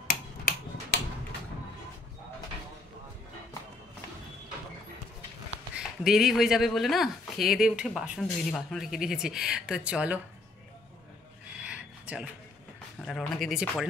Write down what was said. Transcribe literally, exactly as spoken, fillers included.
দেরি হয়ে যাবে বলে না খেয়ে দিয়ে উঠে বাসন ধুইনি, বাসন রেখে দিয়েছি। তো চলো চলো আমরা রওনা দিয়ে দিয়েছি পরে।